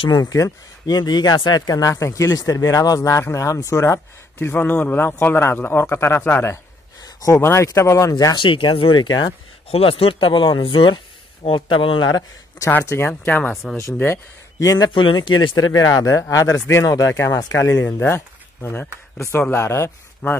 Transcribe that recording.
Mumkin. Endi egasi aytgan narxdan kelishtirib beradi. Hozir narxini ham so'rab, telefon nomeri bilan qoldiramiz. Orqa taraflari. Xo'p, mana ikkita baloni yaxshi ekan, zo'r ekan. Xullas, to'rtta baloni zo'r, oltita balonlari charchagan KAMAZ mana shunday. Endi pulini kelishtirib beradi. Adres Denovda, KAMAZ Kalilinda. Mana risorlari. Mana.